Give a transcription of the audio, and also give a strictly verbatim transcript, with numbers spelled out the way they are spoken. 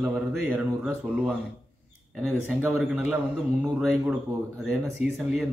வர்றது இரநூறுவா சொல்லுவாங்க. ஏன்னா இது செங்கவருக்குன்னெல்லாம் வந்து முந்நூறுரூவாயும் கூட போகுது. அது ஏன்னா சீசன்லேயே.